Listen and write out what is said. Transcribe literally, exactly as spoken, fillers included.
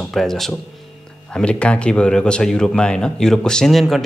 प्रायः जसो। हामीले कहाँ के भइरहेको छ युरोपमा होइन, युरोपको सेन्जेन कन्ट्री।